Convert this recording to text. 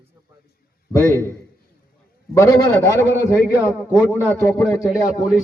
ભાઈ બરોબર 18 વર્ષ થઈ ગયા, કોર્ટના ચોપડે ચડ્યા, પોલીસ.